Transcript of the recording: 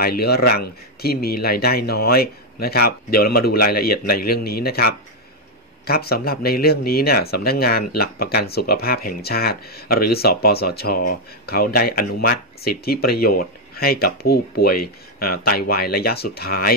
เรื้อรังที่มีรายได้น้อยนะครับ เดี๋ยวเรามาดูรายละเอียดในเรื่องนี้นะครับ ครับสำหรับในเรื่องนี้เนี่ยสำนักงานหลักประกันสุขภาพแห่งชาติ หรือสปสช.เขาได้อนุมัติสิทธิประโยชน์ให้กับผู้ป่วยไตวายระยะสุดท้าย